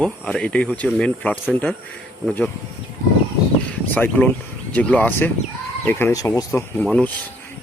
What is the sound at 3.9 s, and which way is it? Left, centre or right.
Speech, left.